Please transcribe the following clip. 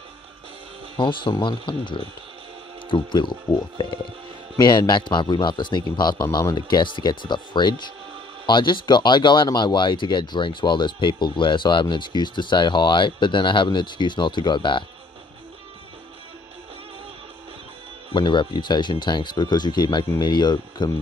Wholesome 100. Guerrilla warfare. Me heading back to my room after sneaking past my mum and the guests to get to the fridge. I go out of my way to get drinks while there's people there, so I have an excuse to say hi, but then I have an excuse not to go back. When your reputation tanks because you keep making mediocre